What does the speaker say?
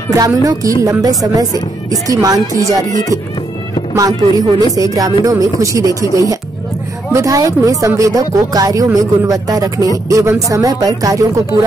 ग्रामीणों की लंबे समय से इसकी मांग की जा रही थी। मांग पूरी होने से ग्रामीणों में खुशी देखी गई है। विधायक ने संवेदक को कार्यों में गुणवत्ता रखने एवं समय पर कार्यों को पूरा।